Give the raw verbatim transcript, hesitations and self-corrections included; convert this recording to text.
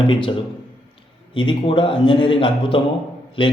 కనిపించదు. ఇది కూడా ఇంజనీరింగ్ అద్భుతమో లేక.